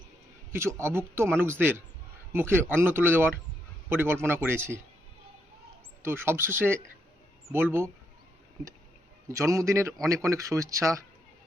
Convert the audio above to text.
কিছু অভুক্ত মানুষদের মুখে অন্ন তুলে দেওয়ার পরিকল্পনা করেছি। তো সবশেষে বলবো, জন্মদিনের অনেক অনেক শুভেচ্ছা।